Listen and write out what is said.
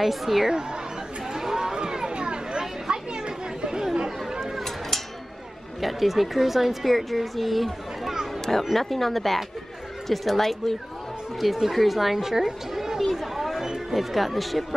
Here. Got Disney Cruise Line Spirit jersey. Oh, nothing on the back. Just a light blue Disney Cruise Line shirt. They've got the ship.